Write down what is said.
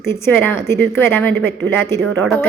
തിരൂർക്ക് വരാൻ വേണ്ടി പറ്റൂല. തിരൂർ റോഡൊക്കെ.